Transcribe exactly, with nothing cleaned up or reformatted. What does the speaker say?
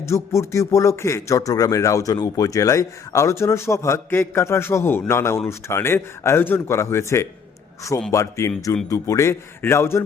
যুগপূর্তি উপলক্ষে চট্টগ্রামের রাউজান উপজেলায় আলোচনা সভা, কেক কাটা সহ নানা অনুষ্ঠানের আয়োজন করা হয়েছে। সোমবার তিন জুন দুপুরে রাউজান।